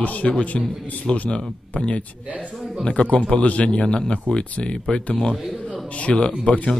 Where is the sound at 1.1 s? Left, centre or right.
Left.